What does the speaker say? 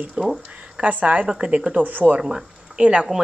Ca să aibă cât de cât o formă. Ele acum.